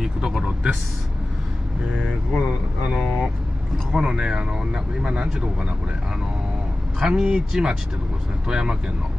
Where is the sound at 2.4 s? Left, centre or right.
Right.